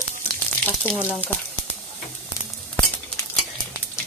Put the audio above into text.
Asungno langka.